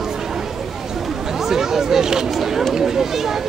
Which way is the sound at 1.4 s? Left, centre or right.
Centre.